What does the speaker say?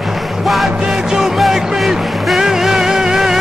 Why did you make me?